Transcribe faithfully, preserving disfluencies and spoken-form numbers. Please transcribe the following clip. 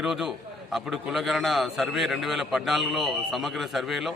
ఈరోజు అప్పుడు కులగణన సర్వే రెండు వేల పద్నాలుగులో సమగ్ర సర్వేలో.